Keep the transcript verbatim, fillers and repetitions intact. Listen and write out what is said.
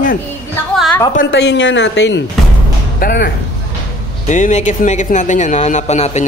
Yan. Gigil ako ah. Papantayin nga natin. Tara na. Eh, mekis-mekis natin yan. Hahanapan natin.